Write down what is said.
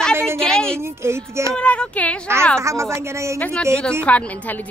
Gate. So we're like, okay, sharp. Let's not do this crowd mentality.